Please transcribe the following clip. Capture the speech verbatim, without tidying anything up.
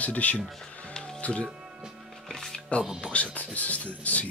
Addition to the album box set. This is the C.